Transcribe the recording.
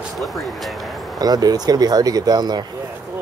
Slippery today, man. I know, dude. It's gonna be hard to get down there. Yeah, it's a little.